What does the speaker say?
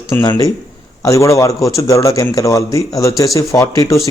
దొరుకుతుందండి, అది కూడా వాడుకోవచ్చు. గరుడ కెమికల్ వాళ్ళది. అది వచ్చేసి 40 to